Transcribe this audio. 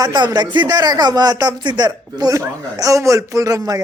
હાથ આમ રાખ, સીધા રાખ આમ, હાથ આમ સીધા રાખ. પુલ આવું બોલ, પુલ રમવા.